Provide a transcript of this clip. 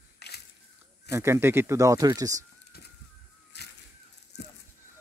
And can take it to the authorities.